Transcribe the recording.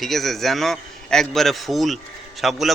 ঠিক আছে, যেন একবারে ফুল সবগুলো।